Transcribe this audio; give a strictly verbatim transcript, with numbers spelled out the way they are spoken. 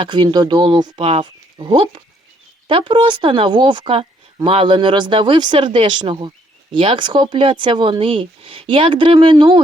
Він додолу впав. Гуп! Та просто на вовка, мало не роздавив сердешного. Як схопляться вони, як дременуть.